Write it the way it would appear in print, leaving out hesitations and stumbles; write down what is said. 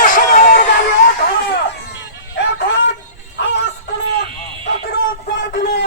সময়ের দাবি এক হওয়া। এখন আওয়াজ তুলুন, প্রতিরোধ করে তুলুন।